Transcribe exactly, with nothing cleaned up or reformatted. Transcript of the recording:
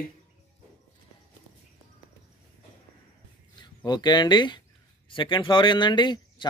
Okay అండి, second flower ఏందండి?